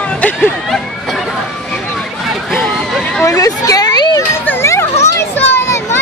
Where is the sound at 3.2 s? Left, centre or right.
Left.